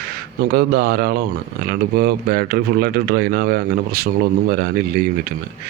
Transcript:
നമുക്കത് ധാരാളമാണ്. അല്ലാണ്ട് ഇപ്പോൾ ബാറ്ററി ഫുള്ളായിട്ട് ഡ്രെയിൻ ആവുക അങ്ങനെ പ്രശ്നങ്ങളൊന്നും വരാനില്ല ഈ യൂണിറ്റിന്.